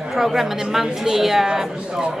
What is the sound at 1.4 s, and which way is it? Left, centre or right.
Speech, centre.